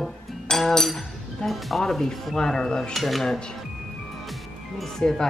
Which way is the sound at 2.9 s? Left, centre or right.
Centre.